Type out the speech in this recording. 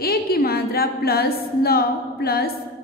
ए की मात्रा प्लस ल प्लस।